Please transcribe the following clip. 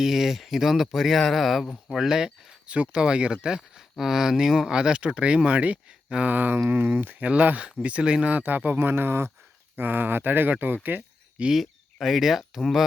ಇದೊಂದು ಪರಿಹಾರ ಒಳ್ಳೆ ಸೂಕ್ತವಾಗಿರುತ್ತೆ. ನೀವು ಆದಷ್ಟು ಟ್ರೈ ಮಾಡಿ. ಎಲ್ಲ ಬಿಸಿಲಿನ ತಾಪಮಾನ ತಡೆಗಟ್ಟೋಕೆ ಈ ಐಡಿಯಾ ತುಂಬ.